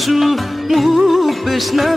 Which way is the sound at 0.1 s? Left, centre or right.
Centre.